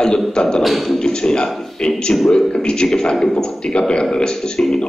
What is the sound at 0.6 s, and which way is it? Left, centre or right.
Speech, centre.